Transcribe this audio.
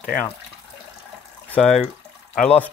account. So I lost